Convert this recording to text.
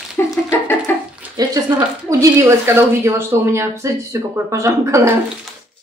Я, честно, удивилась, когда увидела, что у меня, смотрите, все какое пожамканное.